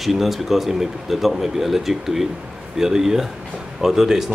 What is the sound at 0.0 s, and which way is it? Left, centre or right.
Speech, centre.